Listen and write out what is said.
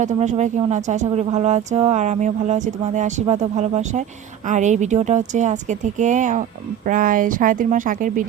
তোমরা সবাই কেমন আছো? আশা করি ভালো আছো, আর আমিও ভালো আছি তোমাদের আশীর্বাদ ও ভালোবাসায়। আর এই ভিডিওটা হচ্ছে আজকে থেকে প্রায় 3.5 মাস আগের ভিডিও।